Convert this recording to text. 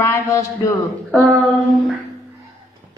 Drivers do?